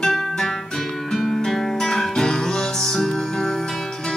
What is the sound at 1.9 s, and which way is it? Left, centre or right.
Music, centre.